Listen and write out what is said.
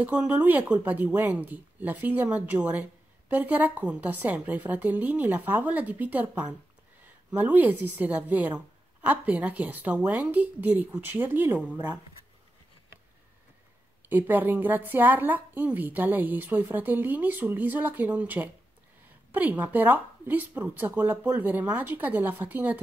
Secondo lui è colpa di Wendy, la figlia maggiore, perché racconta sempre ai fratellini la favola di Peter Pan. Ma lui esiste davvero, ha appena chiesto a Wendy di ricucirgli l'ombra. E per ringraziarla invita lei e i suoi fratellini sull'isola che non c'è. Prima però li spruzza con la polvere magica della fatina.